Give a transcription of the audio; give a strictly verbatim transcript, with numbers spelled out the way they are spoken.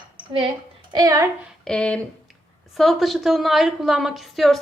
Ve eğer e, salata çatalını ayrı kullanmak istiyorsanız